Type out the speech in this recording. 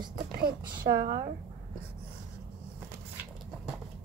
The picture.